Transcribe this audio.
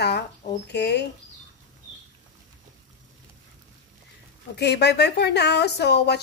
Okay. Okay, bye-bye for now. So watch.